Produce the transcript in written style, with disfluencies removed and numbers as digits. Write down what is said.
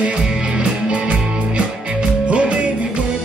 Oh, baby, work.